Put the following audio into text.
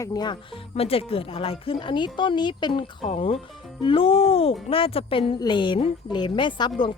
กเนี่ยมันจะเกิดอะไรขึ้น อันนี้ต้นนี้เป็นของลูกน่าจะเป็นเหลนแม่ซับดวง